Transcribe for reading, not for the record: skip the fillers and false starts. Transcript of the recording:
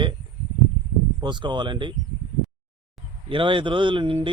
పోసుకోవాలండి. 25 రోజుల నుండి.